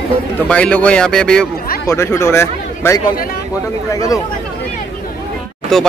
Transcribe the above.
तो भाई लोगों यहाँ पे अभी फोटो शूट हो रहा है। भाई कौन फोटो खिंचवाएगा तो?